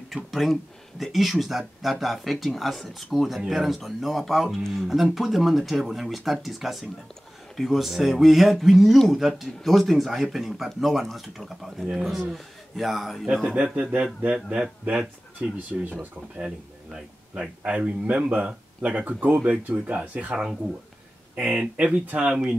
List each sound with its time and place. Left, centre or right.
0.1 s a man's voice: centre
13.7 s speech: right
16.3 s speech: centre
17.3 s speech: right
19.7 s speech: right
21.7 s speech: right